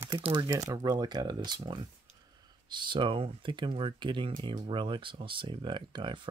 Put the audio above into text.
I'm thinking we're getting a relic out of this one. So I'm thinking we're getting a relic, so I'll save that guy for